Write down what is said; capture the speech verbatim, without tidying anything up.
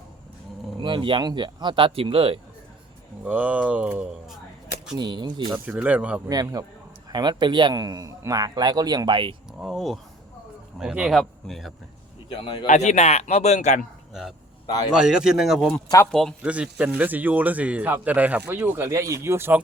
เมื่อเลี้ยงเสียเฮาตัดถิ่มเลย โอ้ นี่จังซี่ ตัดทิ้งไปเลยมั้งครับ แม่นครับให้มันไปเลี้ยงหมากแล้วก็เลี้ยงใบ โอ้ โอเคครับ นี่ครับ อีกอย่างหน่อยก็ อาทิตย์หน้ามาเบิ่งกัน ครับ ตาย รออีกอาทิตย์หนึงครับผม ครับผม หรือสิเป็นหรือสิอยู่หรือสิ ครับ จะได้ครับ มาอยู่กับเลี้ยงอีกอยู่สอง